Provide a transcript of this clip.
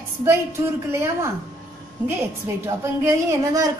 X by 2 இருக்கு இல்லையாமா? இங்கே x by 2. அப்போ இங்கேயும் என்னதான்?